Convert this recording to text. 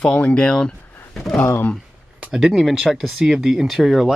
Falling down. I didn't even check to see if the interior